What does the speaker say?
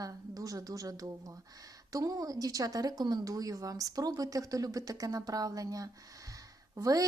Дуже-дуже довго. Тому, дівчата, рекомендую вам, спробуйте, хто любить таке направлення.